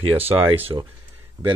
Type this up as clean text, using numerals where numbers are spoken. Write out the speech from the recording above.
PSI, so